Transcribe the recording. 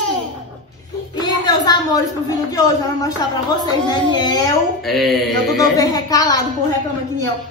E, meus amores, pro vídeo de hoje, eu vou mostrar pra vocês, né, Niel? É. Eu tô bem recalado, por reclama que Niel.